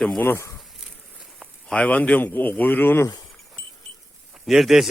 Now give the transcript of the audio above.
Bunu hayvan diyorum o kuyruğunu neredeyse.